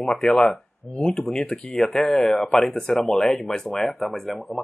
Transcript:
Uma tela muito bonita que até aparenta ser AMOLED, mas não é, tá? Mas ela é uma